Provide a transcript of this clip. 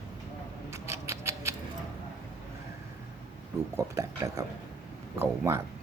ดูกรอบตัดนะครับ เก่ามาก